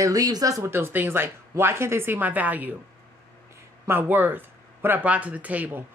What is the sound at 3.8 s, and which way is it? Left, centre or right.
Speech, right.